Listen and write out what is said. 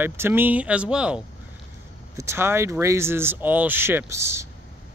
To me as well. The tide raises all ships.